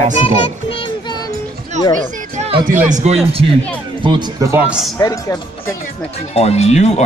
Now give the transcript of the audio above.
Possible. Attila is going to put the box Ferike, segíts neki. On you.